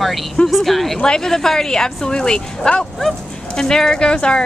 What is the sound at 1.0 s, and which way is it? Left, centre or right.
Speech, centre.